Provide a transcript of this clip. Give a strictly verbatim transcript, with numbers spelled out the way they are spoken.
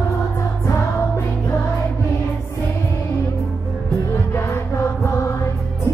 เทาไม่เคยเปลี่ยนสี เพื่อการรอคอย